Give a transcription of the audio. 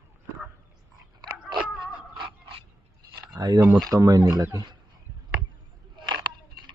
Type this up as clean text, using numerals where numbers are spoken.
ఆయుధం మొత్తం పోయింది వీళ్ళకి.